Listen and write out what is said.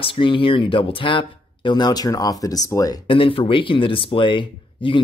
Screen here and you double tap, it'll now turn off the display. And then for waking the display, you can